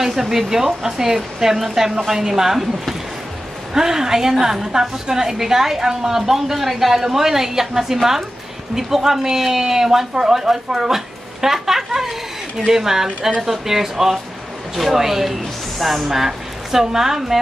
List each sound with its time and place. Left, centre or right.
0.0 s a woman's voice: centre
3.7 s a woman's voice: centre